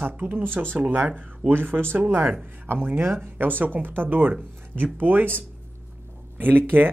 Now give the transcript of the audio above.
Tudo no seu celular. Hoje foi o celular, amanhã é o seu computador. Depois ele quer.